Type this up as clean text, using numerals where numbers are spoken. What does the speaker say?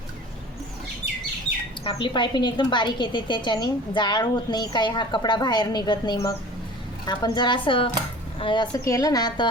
आपली पायपिंग एकदम बारीक येते, त्याच्याने जाड होत नाही काही, हा कपडा बाहेर निघत नाही. मग आपण जर असं असं केलं ना तर.